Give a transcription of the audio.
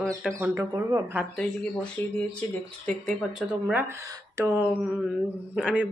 একটা ঘন্ট করব। ভাত তো এইদিকে বসিয়ে দিয়েছি, দেখতেই পাচ্ছ তোমরা। তো আমি।